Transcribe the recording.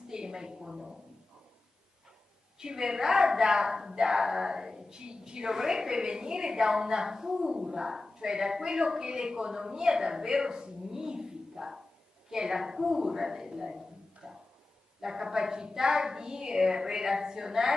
Sistema economico. Ci dovrebbe venire da una cura, cioè da quello che l'economia davvero significa, che è la cura della vita, la capacità di relazionare.